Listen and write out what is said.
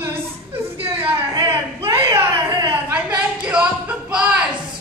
This is getting out of hand, way out of hand! I meant get off the bus!